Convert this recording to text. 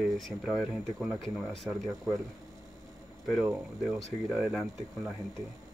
Siempre va a haber gente con la que no voy a estar de acuerdo, pero debo seguir adelante con la gente.